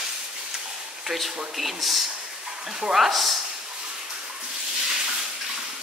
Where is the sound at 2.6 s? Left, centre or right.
Centre.